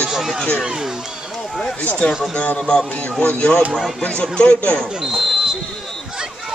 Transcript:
On the carry. He's tackled down about the 1 yard line. Brings up third down.